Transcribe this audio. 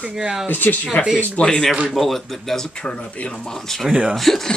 Figure out. It's just you have to explain every bullet that doesn't turn up in a monster. Yeah.